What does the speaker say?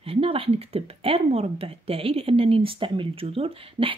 هنا راح نكتب R مربع تاعي لأنني نستعمل الجذور.